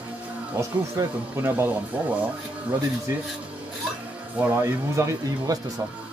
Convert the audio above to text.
Alors ce que vous faites, vous prenez la barre de renfort, voilà, vous la dévissez, voilà, et il vous reste ça.